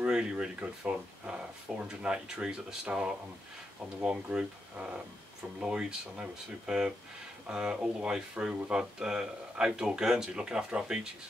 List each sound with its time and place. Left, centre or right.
0.0 s speech: centre